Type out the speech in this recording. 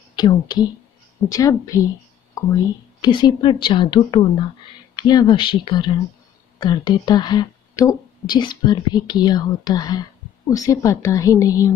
क्योंकि जब भी कोई किसी पर जादू टोना या वशीकरण कर देता है तो जिस पर भी किया होता है उसे पता ही नहीं।